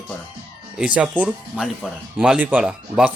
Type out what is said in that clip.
Ichapur Malipara. Malipara.